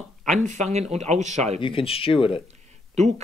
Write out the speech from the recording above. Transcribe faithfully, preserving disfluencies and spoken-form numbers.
Anfangen und ausschalten. You can steward it. Du.